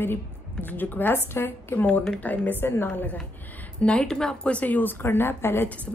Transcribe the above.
मेरी रिक्वेस्ट है कि मॉर्निंग टाइम में इसे ना लगाएं, नाइट में आपको इसे यूज़ करना है। पहले अच्छे से।